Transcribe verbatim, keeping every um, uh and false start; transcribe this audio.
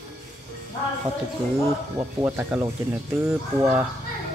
Họ tụ cứ qua bùa ta cái lô trên này tư bùa.